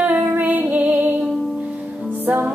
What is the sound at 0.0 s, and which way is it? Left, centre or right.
Music, right.